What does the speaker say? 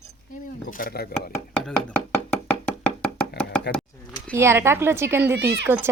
ఇంకొక అరటాకు కావాలి. ఈ అరటాకులో చికెన్ది తీసుకొచ్చారు.